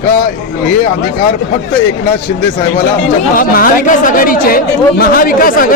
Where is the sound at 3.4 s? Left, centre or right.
Left.